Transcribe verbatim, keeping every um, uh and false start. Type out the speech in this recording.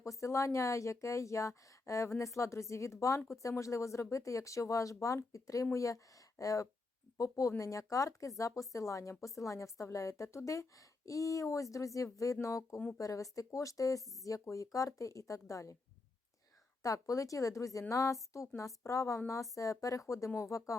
Посилання, яке я е, внесла, друзі, від банку. Це можливо зробити, якщо ваш банк підтримує е, поповнення картки за посиланням. Посилання вставляєте туди. І ось, друзі, видно, кому перевести кошти, з якої карти і так далі. Так, полетіли, друзі. Наступна справа в нас: е, переходимо в аккаунт.